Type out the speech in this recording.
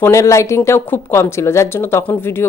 ফোনের লাইটিংটাও খুব কম ছিল, যার জন্য তখন ভিডিও।